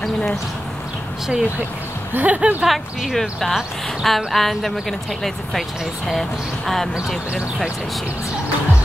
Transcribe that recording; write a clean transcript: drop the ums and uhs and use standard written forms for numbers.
I'm gonna show you a quick back view of that, and then we're going to take loads of photos here and do a bit of a photo shoot.